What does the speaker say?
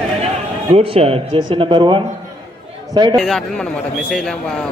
Good shot, jersey number 1 side. இது attend பண்ண மாட்டேன், மெசேஜ்லாம்.